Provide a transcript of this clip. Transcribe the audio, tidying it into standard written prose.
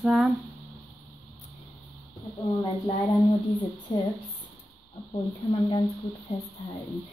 Zwar, ich habe im Moment leider nur diese Tipps, obwohl die kann man ganz gut festhalten.